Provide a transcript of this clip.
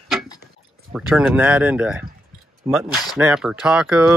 We're turning that into mutton snapper tacos.